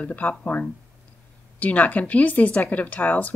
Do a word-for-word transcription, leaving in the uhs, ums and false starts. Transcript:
The popcorn. Do not confuse these decorative tiles.